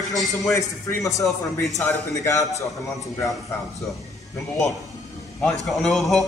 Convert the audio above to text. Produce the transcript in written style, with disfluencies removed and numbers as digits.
Working on some ways to free myself when I'm being tied up in the guard so I can land some ground and pound. So, number one, Malik's got an overhook.